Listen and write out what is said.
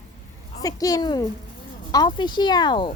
Skin Official.